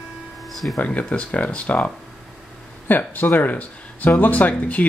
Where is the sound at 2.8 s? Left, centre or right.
Left.